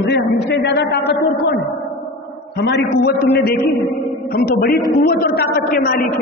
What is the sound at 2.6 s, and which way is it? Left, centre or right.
Speech, left.